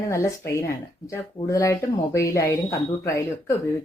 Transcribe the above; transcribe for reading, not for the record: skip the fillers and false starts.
നല്ല സ്ട്രെയിനാണ്. എന്നുവെച്ചാൽ കൂടുതലായിട്ടും മൊബൈലായാലും കമ്പ്യൂട്ടറായാലും ഒക്കെ ഉപയോഗിക്കും.